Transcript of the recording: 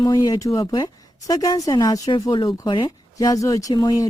မှုန်းရေးအထူးအဖွဲ့ Second Center Straightforward လို့ခေါ်တဲ့ရာဇဝတ်ချေမှုန်းရေး။